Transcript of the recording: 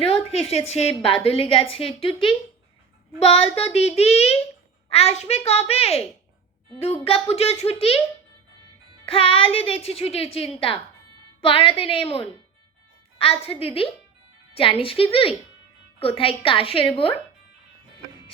রোদ হেসেছে বাদলে গেছে টুটি, বল তো দিদি আসবে কবে দুর্গা পুজোর ছুটি? খালি দেখছি ছুটির চিন্তা, পড়াতে নেই মন। আচ্ছা দিদি, জানিস কি তুই কোথায় কাশের বন?